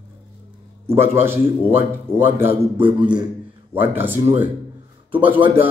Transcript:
Ó bá tó wá ṣe, ó wá da gbogbo ẹbu yẹn, wàá dà sínú ẹ̀. Tó bá tó wá da.